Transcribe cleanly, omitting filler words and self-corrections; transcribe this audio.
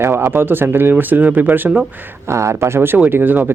আপাতত সেন্ট্রাল ইউনিভার্সিটির জন্য প্রিপারেশন নাও, আর পাশাপাশি ওয়েটিংয়ের জন্য অপেক্ষা।